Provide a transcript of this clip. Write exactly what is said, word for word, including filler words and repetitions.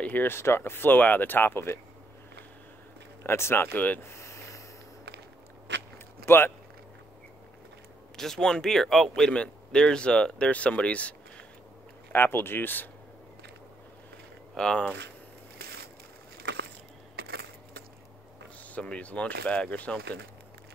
Here is starting to flow out of the top of it. That's not good. But just one beer. Oh, wait a minute. There's uh, there's somebody's apple juice. Um, somebody's lunch bag or something.